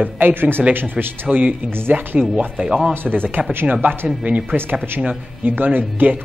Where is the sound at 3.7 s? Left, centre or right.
Right.